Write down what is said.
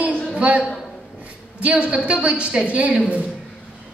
Девушка, кто будет читать, я или вы?